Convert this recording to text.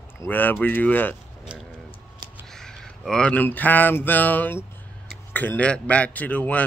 Wherever you at. All them time zones, connect back to the one.